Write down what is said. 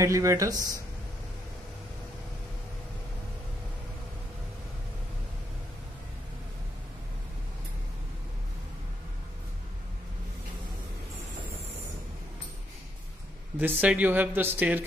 Elevators. This side you have the staircase.